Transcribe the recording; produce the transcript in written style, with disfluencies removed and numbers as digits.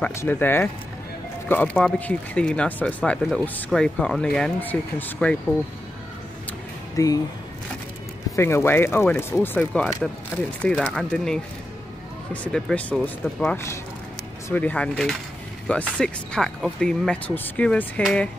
Spatula there. Got a barbecue cleaner, so it's like the little scraper on the end, so you can scrape all the thing away. Oh, and it's also got at the, I didn't see that underneath, you see the bristles, the brush. It's really handy. Got a 6-pack of the metal skewers here.